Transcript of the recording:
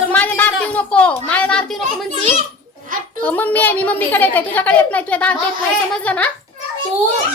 माझ्या दारात येऊ नको, माझ्या दारात येऊ नको म्हणती. मम्मी आहे मी, मम्मीकडे येते, तुझ्याकडे येत नाही, तुझ्या दारात येत नाही, समजलं ना तू?